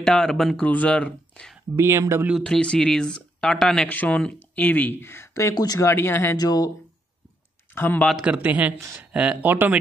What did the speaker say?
Urban Cruiser, BMW 3 Series, Tata Nexon EV। तो ये कुछ गाड़ियां हैं जो हम बात करते हैं। ऑटोमेटिक।